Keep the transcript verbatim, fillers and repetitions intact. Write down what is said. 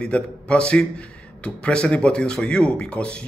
Need that person to press any buttons for you because.